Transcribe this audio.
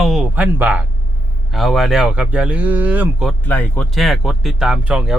9,000 บาท เอาว่าแล้วครับอย่าลืมกดไลค์กดแชร์กดติดตามช่อง